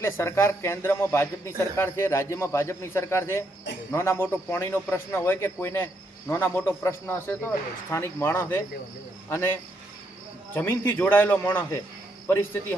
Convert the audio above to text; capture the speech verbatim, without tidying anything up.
એટલે સરકાર કેન્દ્રમાં ભાજપની સરકાર છે, રાજ્યમાં ભાજપની સરકાર છે. નાના મોટો પાણીનો પ્રશ્ન હોય કે કોઈને નાના મોટો પ્રશ્ન હશે તો સ્થાનિક માણસ છે અને જમીનથી જોડાયેલો માણસ છે. પરિસ્થિતિ.